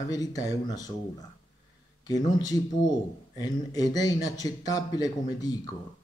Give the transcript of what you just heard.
La verità è una sola, che non si può ed è inaccettabile, come dico,